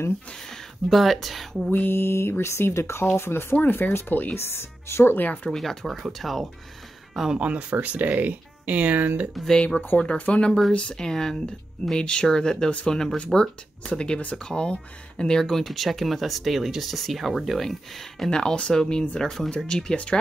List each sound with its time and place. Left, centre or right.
0.5 s speech: centre
1.9 s speech: left
3.5 s speech: left
4.4 s speech: left
5.1 s speech: left
5.5 s speech: centre
7.3 s speech: right
9.9 s speech: left
11.0 s speech: centre
18.3 s speech: centre